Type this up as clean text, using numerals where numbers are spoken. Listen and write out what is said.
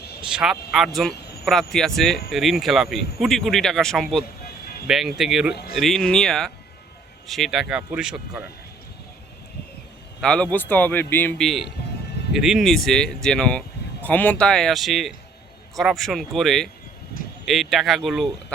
7-8 জন প্রার্থী আছে ঋণ খেলাপি, কোটি কোটি টাকার সম্পদ ব্যাংক থেকে ঋণ নিয়ে সেই টাকা পরিশোধ করে না। তাহলে বুঝতে হবে বিএনপি ঋণ নিছে যেন ক্ষমতায় আসে করাপশন করে এই টাকাগুলো।